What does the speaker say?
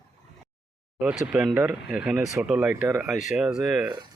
হচ্ছে প্যান্ডার, এখানে ছোট লাইটার আইসা যে।